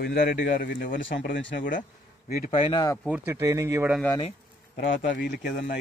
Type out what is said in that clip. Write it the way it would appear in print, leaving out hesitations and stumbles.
ఇంద్రారెడ్డి గారు వీళ్ళని ఎవరిని సంప్రదించినా కూడా వీటిపైన పూర్తి ట్రైనింగ్ ఇవ్వడం కానీ, తర్వాత వీళ్ళకి ఏదన్నా